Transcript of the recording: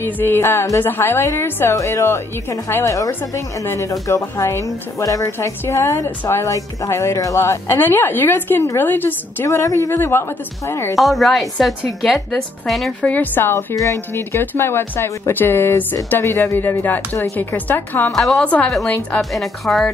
Easy. There's a highlighter, so you can highlight over something and then it'll go behind whatever text you had. So I like the highlighter a lot. And then yeah, you guys can really just do whatever you really want with this planner. Alright, so to get this planner for yourself, you're going to need to go to my website, which is www.juliakchris.com. I will also have it linked up in a card.